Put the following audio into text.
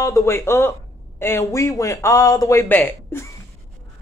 All the way up, and we went all the way back.